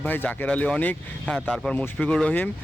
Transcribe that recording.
ভাই, জাকের আলী অনিক, হ্যাঁ, তারপর মুশফিকুর রহিম।